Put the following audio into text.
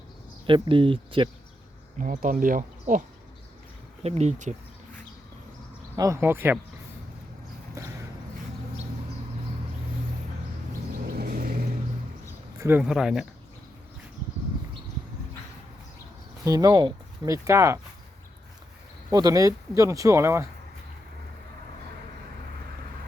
FD 7นะตอนเดียว โอ้ FD 7เอ้าหัวแคบ เครื่องเท่าไหร่เนี่ย ฮีโน่เมกา โอ้ ตัวนี้ย่นช่วงแล้ววะ